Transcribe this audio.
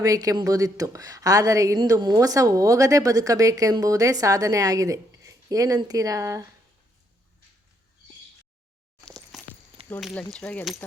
ಬೇಕೆಂಬುದಿತ್ತು. ಆದರೆ ಇಂದು ಮೋಸ ಹೋಗದೆ ಬದುಕಬೇಕೆಂಬುದೇ ಸಾಧನೆ ಆಗಿದೆ. ಏನಂತೀರಾ? ನೋಡಿ, ಲಂಚ್ ಬ್ಯಾಗ್ ಎಂತ.